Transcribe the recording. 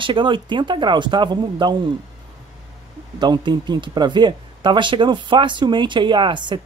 Chegando a 80 graus, tá? Vamos dar um tempinho aqui pra ver. Tava chegando facilmente aí a